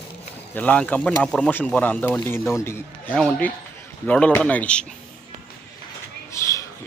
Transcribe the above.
எல்லா கம்பெனி நான் ப்ரொமோஷன் போகிறேன். அந்த வண்டி இந்த வண்டிக்கு. என் வண்டி லொட லொடன்னு ஆயிடுச்சு.